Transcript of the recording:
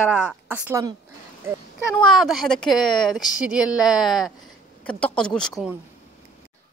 راه أصلا كان واضح هذاك الشيء ديال كتدق وتقول شكون.